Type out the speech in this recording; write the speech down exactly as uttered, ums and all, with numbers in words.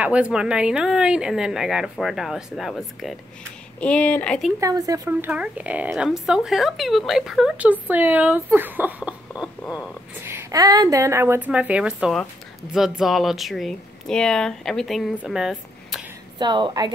That was one ninety-nine, and then I got it for a dollar, so that was good. And I think that was it from Target. I'm so happy with my purchases. And then I went to my favorite store, the Dollar Tree. Yeah, everything's a mess. So I